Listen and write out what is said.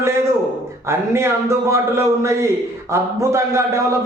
లేదు, అన్నీ అందుబాటులో ఉన్నాయి. అద్భుతంగా డెవలప్.